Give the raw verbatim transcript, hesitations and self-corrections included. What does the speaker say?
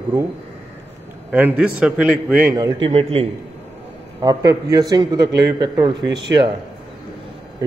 Groove, and this cephalic vein ultimately, after piercing to the clavipectoral fascia,